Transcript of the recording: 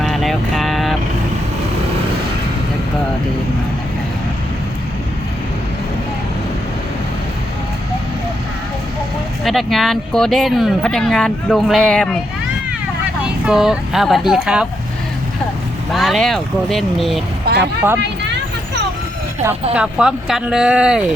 มาแล้วครับ แล้วก็เดินมานะครับ พนักงานโกลเด้นพนักงานโรงแรม โกสวัสดีครับ มาแล้วโกลเด้นมีดกลับพร้อม กลับพร้อมกันเลย